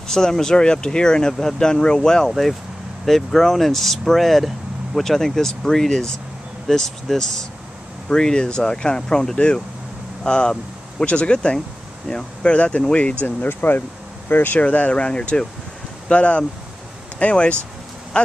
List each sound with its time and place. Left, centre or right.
0.1 s speech: centre
13.5 s speech: left
14.6 s speech: left